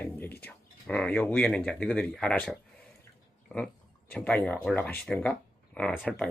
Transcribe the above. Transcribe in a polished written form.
얘기죠. 요 위에는 이제 너희들이 알아서 전방이가 올라가시든가, 설방이.